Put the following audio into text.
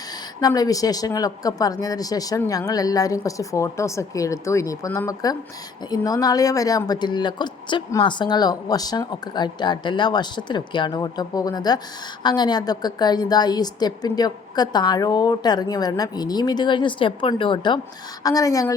നമ്മൾ വിശേഷങ്ങളൊക്കെ പറഞ്ഞതിന് ശേഷം ഞങ്ങളെല്ലാവരും കുറച്ച് ഫോട്ടോസൊക്കെ എടുത്തു. ഇനിയിപ്പം നമുക്ക് ഇന്നോ നാളെയോ വരാൻ പറ്റില്ല, കുറച്ച് മാസങ്ങളോ വർഷം ഒക്കെ ആയിട്ട് എല്ലാ വർഷത്തിലൊക്കെയാണ് കേട്ടോ പോകുന്നത്. അങ്ങനെ അതൊക്കെ കഴിഞ്ഞിതാ ഈ സ്റ്റെപ്പിന്റെ ഒക്കെ താഴോട്ട് ഇറങ്ങി വരണം. ഇനിയും ഇത് കഴിഞ്ഞ് സ്റ്റെപ്പുണ്ട് കേട്ടോ. അങ്ങനെ ഞങ്ങൾ.